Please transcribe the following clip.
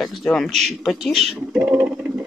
Так, сделаем чуть-чуть потише.